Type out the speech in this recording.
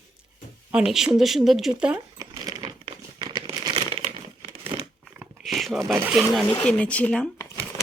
অনেক সুন্দর সুন্দর জুতা সবার জন্য আমি কিনেছিলাম।